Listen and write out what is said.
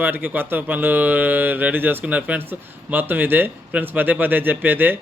వాటికి కొత్త పనులు రెడీ చేసుకున్నారు ఫ్రెండ్స్. మొత్తం ఇదే ఫ్రెండ్స్, పదే పదే చెప్పేదే.